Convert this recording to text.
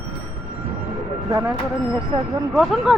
ভ্যানে করে নিয়ে এসছে একজন। রসুন।